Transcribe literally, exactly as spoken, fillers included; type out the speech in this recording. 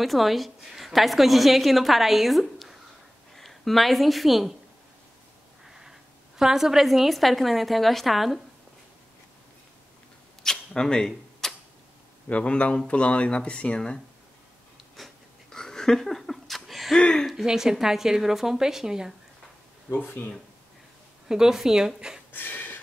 Muito longe. Tá escondidinho aqui no paraíso. Mas, enfim. Foi uma surpresinha, espero que o Neném tenha gostado. Amei. Agora vamos dar um pulão ali na piscina, né? Gente, ele tá aqui, ele virou foi um peixinho já. Golfinho. Golfinho.